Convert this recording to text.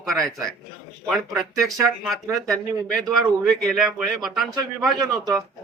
करायचा आहे, पण प्रत्यक्षात मात्र त्यांनी उमेदवार उभे केल्यामुळे मतांचं विभाजन होतं.